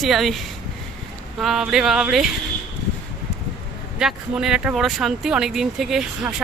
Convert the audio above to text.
আমি বাবরে বাবরে, যাক মনের একটা বড় শান্তি। অনেক দিন থেকে আশা।